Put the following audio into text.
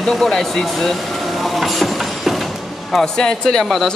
动过来垂直。好，现在这两把刀是。